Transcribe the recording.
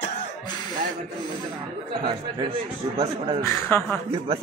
ಈ ಬಸ್ ಕೊಡೋದು, ಈ ಬಸ್.